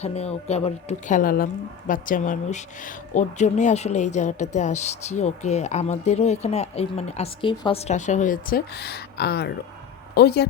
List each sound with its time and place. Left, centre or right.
0.0 s a woman's voice: left